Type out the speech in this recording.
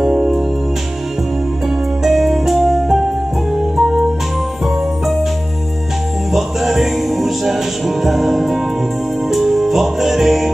Voltaremos a juntar-nos, voltaremos.